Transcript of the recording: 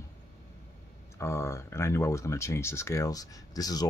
And I knew I was going to change the scales. This is